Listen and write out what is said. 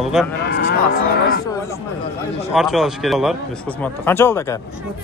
Арчып алыш керек алар биз кызматта. Канча болду, ака?